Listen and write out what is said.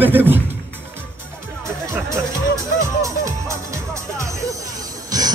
Avete qua.